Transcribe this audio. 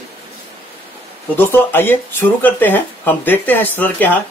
तो दोस्तों आइए शुरू करते हैं, हम देखते हैं सर के यहाँ।